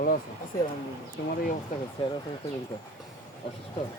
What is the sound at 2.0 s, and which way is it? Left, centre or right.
Speech, left.